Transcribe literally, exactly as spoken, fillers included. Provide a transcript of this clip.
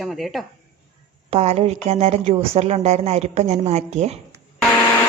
മതി കേട്ടോ. പാലൊഴിക്കാൻ നേരം ജ്യൂസറിലുണ്ടായിരുന്ന അരിപ്പ ഞാൻ മാറ്റിയേ.